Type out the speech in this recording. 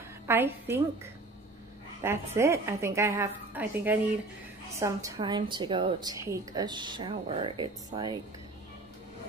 I think that's it. I think I need some time to go take a shower. It's like